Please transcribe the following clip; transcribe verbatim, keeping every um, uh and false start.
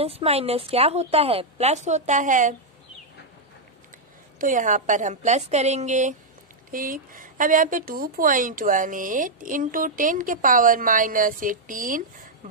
Minus क्या होता है? प्लस होता है, तो यहाँ पर हम प्लस करेंगे। ठीक, अब यहाँ पे two point one eight into ten के power minus eighteen.